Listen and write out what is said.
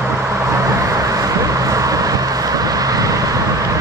(no speech)